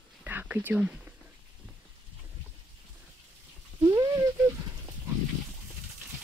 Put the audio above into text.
Так, идем.